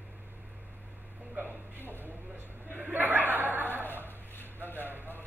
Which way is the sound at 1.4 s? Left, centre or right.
Right.